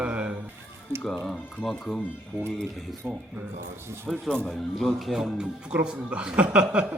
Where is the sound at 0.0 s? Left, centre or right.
Right.